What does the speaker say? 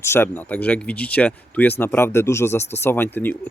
Potrzebna. Także jak widzicie, tu jest naprawdę dużo zastosowań.